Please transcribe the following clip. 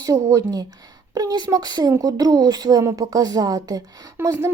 Сьогодні. Приніс Максимку, другу своєму показати. Ми з ним.